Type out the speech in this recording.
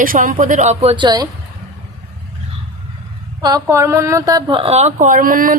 সম্পদের অপচয়, অকর্মণ্যতা।